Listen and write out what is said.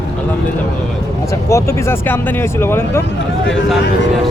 আলহামদুলিল্লাহ ভালো ভাই। আচ্ছা, কত পিস আজকে আমদানি হয়েছিল বলেন তো? আজকে 4 পিস।